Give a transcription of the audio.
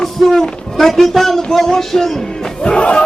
Капітан Волошин.